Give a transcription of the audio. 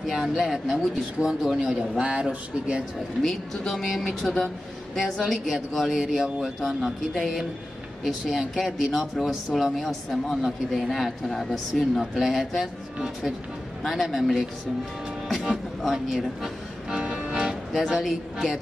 Lehetne úgy is gondolni, hogy a Városliget, vagy mit tudom én micsoda, de ez a Liget Galéria volt annak idején, és ilyen keddi napról szól, ami azt hiszem annak idején általában szünnap lehetett, úgyhogy már nem emlékszünk annyira. De ez a Liget.